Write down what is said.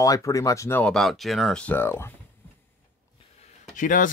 All I pretty much know about Jyn Erso. She does